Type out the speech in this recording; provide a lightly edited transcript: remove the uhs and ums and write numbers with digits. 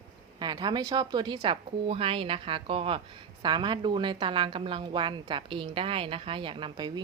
ถ้าไม่ชอบตัวที่จับคู่ให้นะคะ ก็สามารถดูในตารางกำลังวันจับเองได้นะคะ อยากนำไปวิ่ง